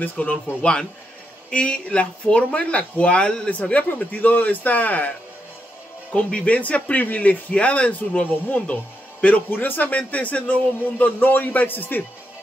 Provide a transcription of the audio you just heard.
Con All for One y la forma en la cual les había prometido esta convivencia privilegiada en su nuevo mundo. Pero curiosamente ese nuevo mundo no iba a existir.